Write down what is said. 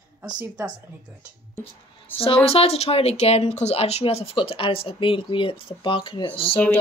And see if that's any good. So we decided to try it again because I just realized I forgot to add its main ingredient, the bicarbonate soda.